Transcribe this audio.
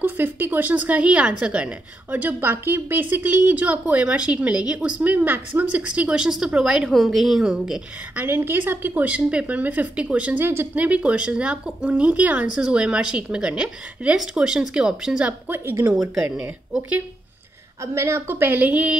50 questions का ही answer करना है और जो बाकी बेसिकली जो आपको OMR sheet मिलेगी उसमें मैक्सिमम 60 क्वेश्चंस तो प्रोवाइड होंगे ही होंगे। And in case आपके क्वेश्चन पेपर में 50 क्वेश्चंस हैं, जितने भी क्वेश्चंस हैं आपको उन्हीं के answers OMR sheet में करने हैं, रेस्ट क्वेश्चंस के ऑप्शंस आपको इग्नोर करने हैं। ओके, अब मैंने आपको पहले ही